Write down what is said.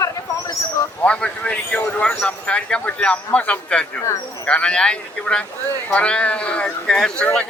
Phone വിളിച്ചപ്പോ? Phone വിളിച്ചപ്പോൾ എനിക്ക് ഒരുപാട് സംസാരിക്കാൻ പറ്റില്ല. അമ്മ സംസാരിച്ചു. കാരണം എനിക്കിവിടെ കുറെ കേസുകളൊക്കെ.